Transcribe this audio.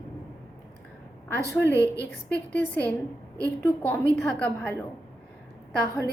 আসলে এক্সপেকটেশন একটু কমই থাকা ভালো, তাহলে।